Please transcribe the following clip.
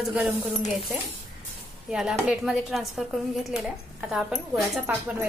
गरम करून घ्यायचं आहे. याला प्लेटमध्ये ट्रान्सफर करून घेतलेलं आहे. आता आपण गुळाचा पाक बनवायला.